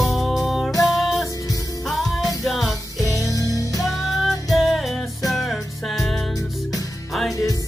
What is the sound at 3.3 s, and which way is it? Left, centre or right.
Music, left.